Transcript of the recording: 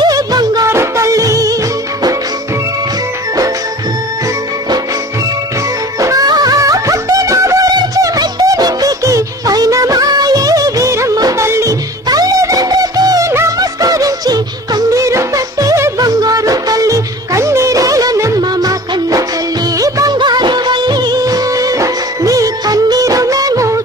బంగారు తల్లి. పుట్టిన ఊరించి మెట్టినింటికి పైన మాయే వీరమ్మ తల్లి. తల్లిదండ్రికి నమస్కరించి కన్నీరు పెట్టే బంగారు తల్లి. కన్నీరేల నమ్మ మా కన్న తల్లి బంగారు వల్లి. నీ కన్నీరు మేము.